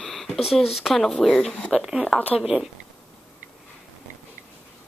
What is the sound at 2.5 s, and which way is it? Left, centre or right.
Speech, right.